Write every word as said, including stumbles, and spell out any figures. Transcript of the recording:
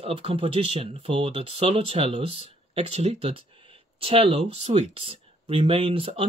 Of composition for the solo cellos, actually the cello suites, remains.